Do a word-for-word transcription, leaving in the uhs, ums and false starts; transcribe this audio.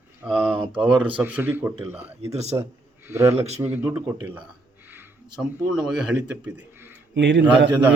Power subsidy ಕೊಟ್ಟಿಲ್ಲ, ಇದ್ರ ಸ ಗೃಹಲಕ್ಷ್ಮಿಗೆ ದುಡ್ಡು ಕೊಟ್ಟಿಲ್ಲ. ಸಂಪೂರ್ಣವಾಗಿ ಹಳಿ ತಪ್ಪಿದೆ. ನೀರಿನ ದರ. ರಾಜ್ಯದ.